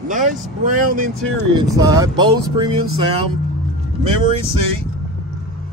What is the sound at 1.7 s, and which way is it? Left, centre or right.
Speech, centre.